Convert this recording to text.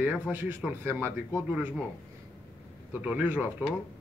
Έμφαση στον θεματικό τουρισμό. Το τονίζω αυτό.